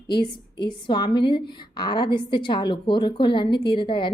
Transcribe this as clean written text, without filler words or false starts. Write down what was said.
ఈ స్వామిని ఆరాధిస్తే చాలు, కోరికలన్నీ తీరుతాయని.